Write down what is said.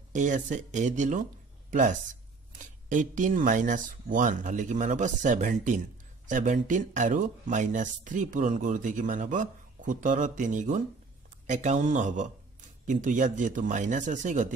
এ আছে, এ দিলোঁ, plus 18 minus 1 হ'লে কিমান হ'ব? 17। 17 আৰু মাইনাছ 3 পূৰণ কৰোঁতে কিমান হ'ব? 17 তিনি গুণ 51 হ'ব। কিন্তু ইয়াত যিহেতু মাইনাছ আছে, গতিকে।